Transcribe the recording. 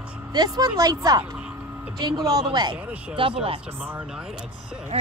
This one lights up. Jingle all the way. Double X. Tomorrow night at 6.